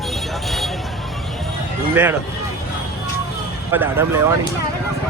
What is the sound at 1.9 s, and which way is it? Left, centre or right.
Speech, centre.